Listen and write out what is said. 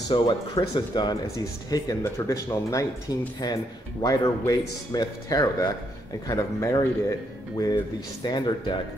So what Chris has done is he's taken the traditional 1910 Rider-Waite-Smith tarot deck and kind of married it with the standard deck.